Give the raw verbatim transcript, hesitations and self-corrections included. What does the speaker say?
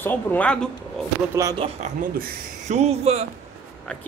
Sol por um lado, por outro lado, ó, armando chuva. Aqui.